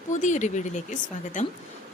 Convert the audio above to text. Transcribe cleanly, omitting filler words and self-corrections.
പുതിയൊരു വീഡിയോയിലേക്ക് സ്വാഗതം.